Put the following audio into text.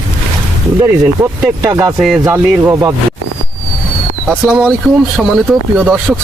বুঝতে পেরেছেন? প্রত্যেকটা গাছে জালির অভাব। আসসালামু আলাইকুম সম্মানিত প্রিয় দর্শক।